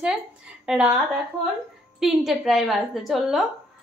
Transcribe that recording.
রাত এখন 3টে প্রায় বাজতে চললো।